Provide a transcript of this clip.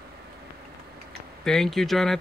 Thank you, Jonathan.